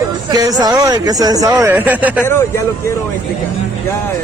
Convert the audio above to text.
Que desahogue, que se desahogue. Pero ya lo quiero explicar. Ya.